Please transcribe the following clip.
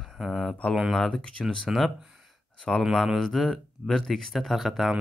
Palonlarni kuchini sinab, solimlarimizni bir tekisda tarqatamiz.